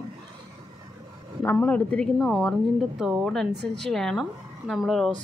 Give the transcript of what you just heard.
നമ്മളെടുത്തിരിക്കുന്ന ഓറഞ്ചിന്റെ തോടനുസരിച്ച് വേണം നമ്മൾ റോസ്.